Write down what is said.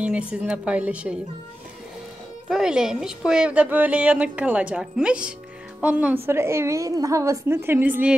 Yine sizinle paylaşayım. Böyleymiş. Bu evde böyle yanık kalacakmış. Ondan sonra evin havasını temizleyeceğim.